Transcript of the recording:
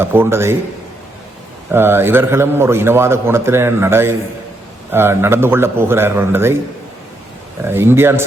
போன்றதை இவர்களும் ஒரு இனவாத கோணத்தில் நடந்து கொள்ளப் போகிறார்கள் என்பதை இந்தியான்.